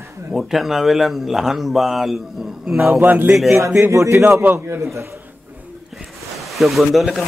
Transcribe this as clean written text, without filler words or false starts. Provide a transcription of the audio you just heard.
मोठ्या नावेला लहान नाव बांधली की ती मोठी नाव किंवा गोंदवलेकर.